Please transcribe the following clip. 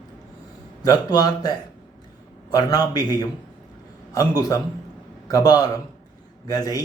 தத்வார்த்த வர்ணாம்பிகையும் அங்குசம், கபாலம், கதை.